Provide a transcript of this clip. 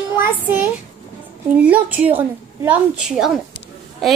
Moi, c'est une lanterne. Lanterne.